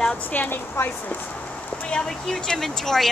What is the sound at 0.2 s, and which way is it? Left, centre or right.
Speech, left.